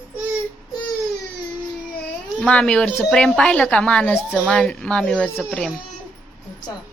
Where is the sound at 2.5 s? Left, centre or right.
Centre.